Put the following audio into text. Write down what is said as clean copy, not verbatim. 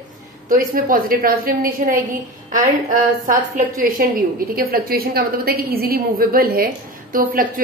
तो इसमें पॉजिटिव ट्रांसइल्यूमिनेशन आएगी एंड साथ फ्लक्चुएशन भी होगी, ठीक है। फ्लक्चुएशन का मतलब होता है कि इजीली मूवेबल है, तो।